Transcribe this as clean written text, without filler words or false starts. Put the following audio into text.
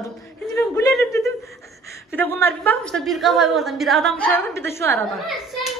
Şimdi ben gülerim dedim. Bir de bunlar bir bakmışlar, bir kafayı oradan, bir adam şu aradan, bir de şu aradan. Sen.